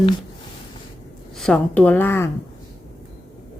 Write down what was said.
สองตัวล่าง